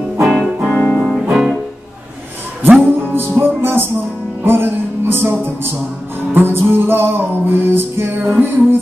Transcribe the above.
Wounds won't last long, but an insulting song Burns will always carry with.